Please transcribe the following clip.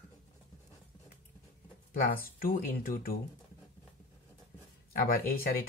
plus 2 into 2, আবার এই সারিটা।